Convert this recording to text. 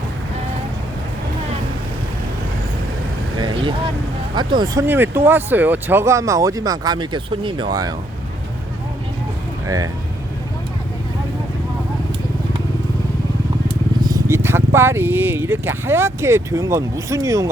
예, 아, 또 손님이 또 왔어요. 저가만 어디만 가면 이렇게 손님이 와요. 예. 이 닭발이 이렇게 하얗게 된 건 무슨 이유인가?